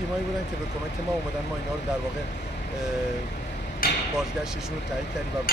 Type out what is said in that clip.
تیمایی بودن که به کمک ما اومدن، ما اینا رو در واقع بازگشتشون رو تایید کردیم.